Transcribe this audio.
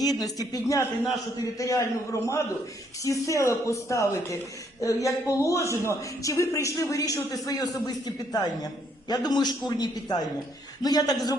Гідності підняти нашу територіальну громаду, всі села поставити, як положено, чи ви прийшли вирішувати свої особисті питання? Я думаю, шкурні питання. Ну, я так зробила.